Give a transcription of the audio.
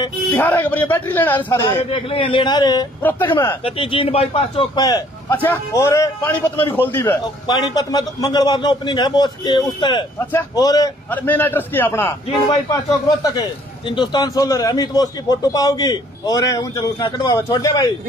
दिखा रहे ये बैटरी लेना है सारे। देख ले लेना रे। रोहतक में। कति जींद बाईपास चौक पे। अच्छा। और पानीपत में भी खोल दी है। पानीपत में तो मंगलवार में ओपनिंग है बॉस के उस। अच्छा। और अरे मेन एड्रेस की अपना? जींद बाईपास चौक रोहतक है, हिंदुस्तान सोलर है, अमित बोस की फोटो पाओगी। और उन चलो उसने कटवा छोड़ दे भाई।